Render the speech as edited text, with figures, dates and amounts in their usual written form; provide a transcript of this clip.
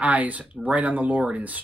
Eyes right on the Lord and